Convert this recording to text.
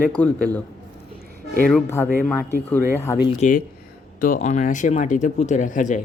কুল পেল। এরূপভাবে মাটি খুঁড়ে হাবিলকে তো অনায়াসে মাটিতে পুঁতে রাখা যায়।